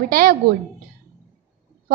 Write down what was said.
बेटा या गुड।